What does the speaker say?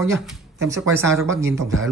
Nhá. Em sẽ quay xa cho các bác nhìn tổng thể.